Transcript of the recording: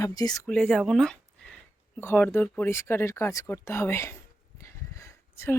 ভাবছি স্কুলে যাব না, ঘরদোর পরিষ্কারের কাজ করতে হবে। চলো।